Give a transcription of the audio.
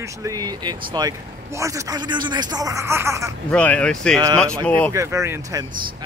Usually it's like, why is this person using this? Right, I see. It's much more... People get very intense.